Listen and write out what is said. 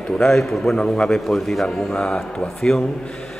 Culturais, pois bueno, algunha vez pois ir a algunha actuación.